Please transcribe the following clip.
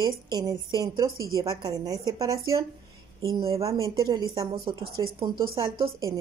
En el centro si lleva cadena de separación y nuevamente realizamos otros 3 puntos altos en